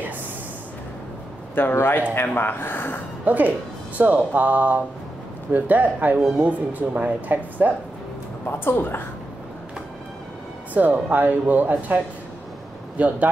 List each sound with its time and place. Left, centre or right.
1.5 s a man's voice: left
3.3 s speech: right
8.5 s a man's voice: left
10.7 s speech: right